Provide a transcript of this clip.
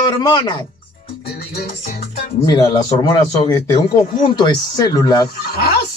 Hormonas. Mira, las hormonas son un conjunto de células.